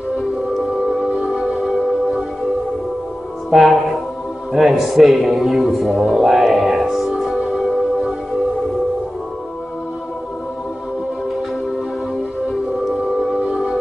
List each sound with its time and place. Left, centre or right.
0.2 s music: centre
3.4 s speech: centre
4.5 s music: centre
12.4 s music: centre